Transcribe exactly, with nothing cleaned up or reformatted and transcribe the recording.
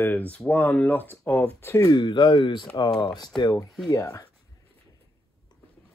One lot of two, those are still here.